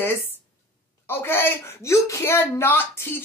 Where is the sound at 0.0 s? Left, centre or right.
Left.